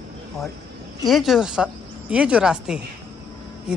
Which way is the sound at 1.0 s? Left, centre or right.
Centre.